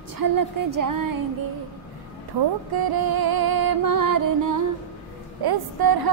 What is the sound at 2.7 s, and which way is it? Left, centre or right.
Music, right.